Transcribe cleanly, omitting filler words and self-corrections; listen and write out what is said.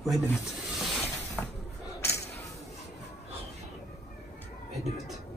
Way dhimatay, way dhimatay.